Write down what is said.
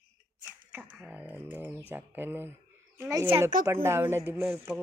ചക്ക. അതന്നെയാണ്, ചക്ക തന്നെയാണ്. നിങ്ങൾ എളുപ്പം ഉണ്ടാവണ ഇതിന്മേ എളുപ്പം.